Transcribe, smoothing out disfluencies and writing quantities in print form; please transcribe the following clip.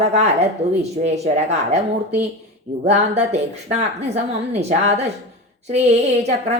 കാലത്തു വിശ്വേശ്വര കാലമൂർത്തി യുഗാന്ത തീക്ഷ്ണാഗ്നിസമം നിഷാദ ശ്രീചക്രം.